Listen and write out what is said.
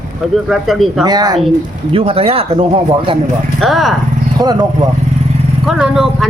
ข่อยซื้อลอตเตอรี่สอง แม่ ใบ อยู่พัทยากับนกห้องบอกกันนี่บ่ เออ คนละนกบ่ คนละนกอัน